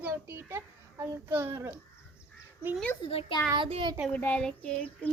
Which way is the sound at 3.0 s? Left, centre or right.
Left.